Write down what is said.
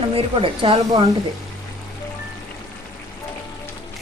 మీరు కూడా, చాలా బాగుంటుంది.